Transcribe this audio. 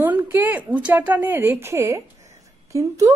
মনকে উচাটানে রেখে কিন্তু।